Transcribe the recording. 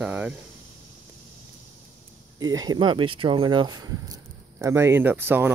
Side. Yeah, it might be strong enough. I may end up sawing